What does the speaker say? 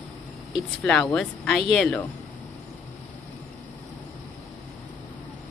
Its flowers are yellow.